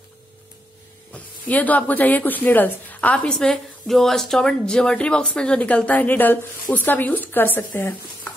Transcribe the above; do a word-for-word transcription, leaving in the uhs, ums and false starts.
ये तो आपको चाहिए कुछ नीडल्स। आप इसमें जो instrument geometry box में जो निकलता है नीडल, उसका भी यूज कर सकते हैं।